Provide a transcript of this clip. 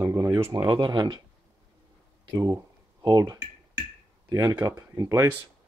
I'm gonna use my other hand to hold the end cap in place.